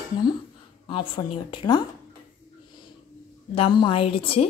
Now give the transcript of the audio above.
நம்ம ஆஃப் பண்ணி விட்டுடலாம். தம் ஆயிடுச்சு.